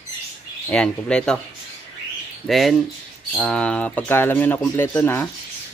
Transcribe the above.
Ayan, kumpleto. Then, pagka alam nyo na kumpleto na,